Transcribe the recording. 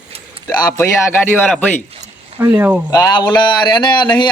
આ ભાઈ, આ ગાડી વાળા ભાઈ. અલે આવો. આ ઓલા રે ને નહીં.